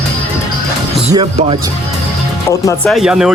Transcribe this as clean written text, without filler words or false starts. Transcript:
Єбать. От на це я не.